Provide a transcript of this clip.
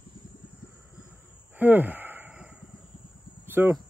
So,